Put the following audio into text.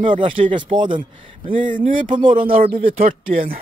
Mördarsnigelspaden. Men nu på morgonen har det blivit torrt igen.